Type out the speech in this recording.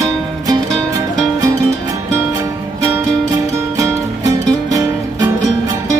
(no speech)